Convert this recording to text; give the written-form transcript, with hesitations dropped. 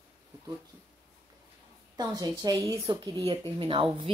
Eu tô aqui. Então, gente, é isso. Eu queria terminar o vídeo.